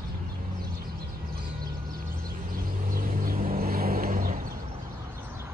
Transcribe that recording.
(no speech)